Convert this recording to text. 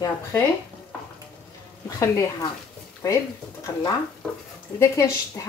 Après نخليها طيب تقلى. إذا كان شتها.